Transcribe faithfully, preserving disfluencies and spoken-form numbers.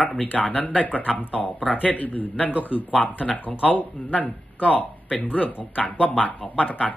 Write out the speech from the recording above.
รัฐอเมริกานั้นได้กระทำต่อประเทศอื่นๆ นั่นก็คือความถนัดของเขานั่นก็เป็นเรื่องของการคว่ำบาตรออกมาตรการ